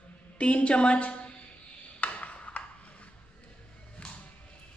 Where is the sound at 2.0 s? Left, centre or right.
Left.